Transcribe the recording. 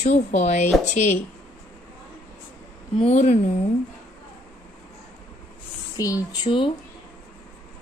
હોય છે. મોરનું પીંછું.